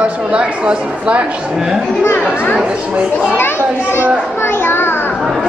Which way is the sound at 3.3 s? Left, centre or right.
Left.